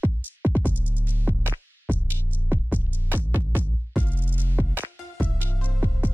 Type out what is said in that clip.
(no speech)